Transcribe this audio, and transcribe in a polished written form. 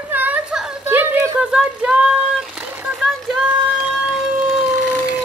Kim kazanacak? Kim kazanacak?